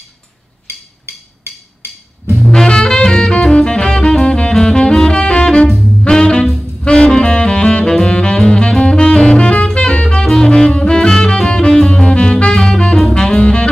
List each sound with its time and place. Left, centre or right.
2.5 s music: centre
6.4 s saxophone: centre
6.8 s saxophone: centre
11.9 s music: centre
13.0 s saxophone: centre